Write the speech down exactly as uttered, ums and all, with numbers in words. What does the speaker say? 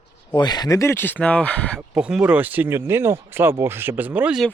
Ой, не дивлячись на похмуру осінню днину, слава Богу, що ще без морозів.